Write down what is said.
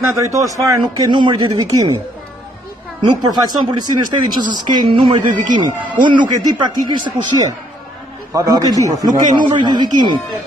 Na drejtohesh fare, nuk ke numër identifikimi. Nuk përfaqëson policinë e shtetit nëse s'ke numër identifikimi. Unë nuk e di praktikisht se kush je. Nuk e di, nuk ke numër identifikimi.